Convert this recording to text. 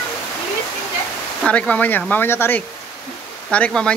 Tarik mamanya, mamanya tarik. Tarik mamanya.